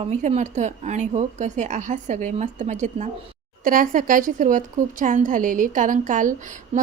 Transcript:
स्वामी समर्थ. आणि हो, कसे आहात सगळे? मस्त मजेत ना? तर आज सकाळची सुरुवात खूप छान झालेली, कारण काल.